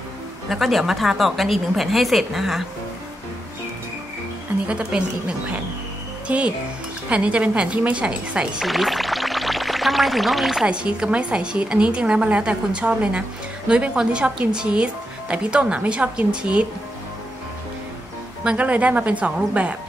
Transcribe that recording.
แล้วก็เดี๋ยวมาทาต่อกันอีกหนึ่งแผ่นให้เสร็จนะคะ อันนี้ก็จะเป็นอีกหนึ่งแผ่น ที่แผ่นนี้จะเป็นแผ่นที่ไม่ใส่ชีส ทำไมถึงต้องมีใส่ชีสกับไม่ใส่ชีส อันนี้จริงๆแล้วมันแล้วแต่คนชอบเลยนะ นุ้ยเป็นคนที่ชอบกินชีส แต่พี่ต้นน่ะไม่ชอบกินชีส มันก็เลยได้มาเป็น2รูปแบบ